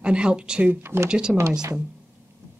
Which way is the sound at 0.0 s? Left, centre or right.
Centre.